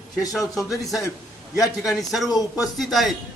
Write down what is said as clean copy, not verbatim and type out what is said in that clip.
शेषराव चौधरी साहेब या ठिकाणी सर्व उपस्थित आहेत.